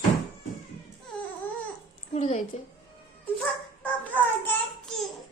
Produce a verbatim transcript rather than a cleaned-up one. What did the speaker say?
कुठं जायचंय?